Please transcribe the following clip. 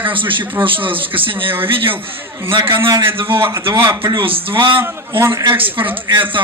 Всяком случае, в прошлое воскресенье я его видел на канале 2 2 плюс 2. Он эксперт, это.